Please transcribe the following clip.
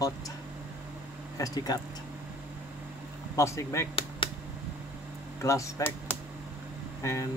SD card, plastic bag, glass bag, and